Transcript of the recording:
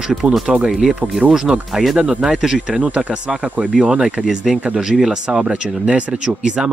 Puno toga i lijepog i ružnog, a jedan od najtežih trenutaka svakako je bio onaj kad je Zdenka doživjela saobraćajnu nesreću i.